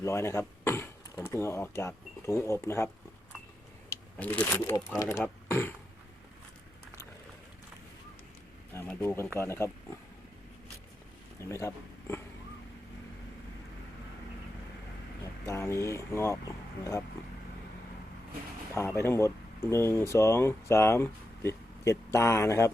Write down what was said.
ร้อยนะครับ ผมเพิ่งเอาออกจากถุงอบนะครับ อันนี้คือถุงอบเขานะครับ มาดูกันก่อนนะครับ เห็นไหมครับ ตานี้งอกนะครับ ผ่าไปทั้งหมด1 2 3 7 ตานะครับ